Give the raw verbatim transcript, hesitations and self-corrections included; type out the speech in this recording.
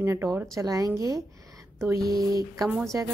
Minute और चलाएंगे तो ये कम हो जाएगा।